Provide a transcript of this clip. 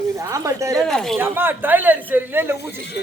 ஆம்பளை டைலர். அம்மா டைலர் சரியில்லை, இல்ல ஊசி.